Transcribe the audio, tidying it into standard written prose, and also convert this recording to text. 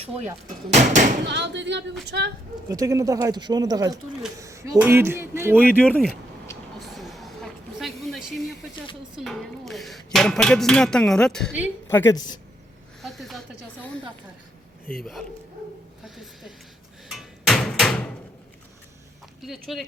Çoğu yaptırdım. Bunu aldıydın ya bir bıçağı. Ötekini de kaydık, şunu da kaydık. Duruyor. Yok, O iyiydi. O iyi diyordun ya. Olsun. Sanki bunda şey mi yapacak, ısınmıyor ne olacak? Yarın paketini atan avrat. Ne? Paket. Patates atacaksa onu da atarız. İyi bakalım. Patates de. Bir de çörek.